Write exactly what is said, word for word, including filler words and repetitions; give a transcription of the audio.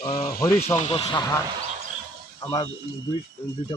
হরিশঙ্কর সাহা, আমার দুই দুইটা।